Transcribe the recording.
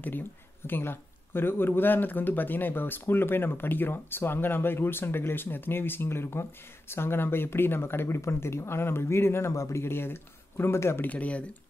தெரியும். ஓகேங்களா? ஒரு உதாரணத்துக்கு வந்து பார்த்தீங்கன்னா, இப்போ ஸ்கூலில் போய் நம்ம படிக்கிறோம். ஸோ அங்கே நம்ம rules and regulation எத்தனையோ விஷயங்கள் இருக்கும். ஸோ அங்கே நம்ம எப்படி நம்ம கடைபிடிப்போம்னு தெரியும். ஆனால் நம்ம வீடுனா நம்ம அப்படி கிடையாது, குடும்பத்தில் அப்படி கிடையாது.